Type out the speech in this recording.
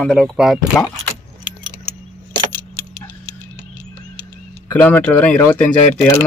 அந்த அளவுக்கு பார்த்துக்கலாம். கிலோமீட்டர் வெறும் 25,700.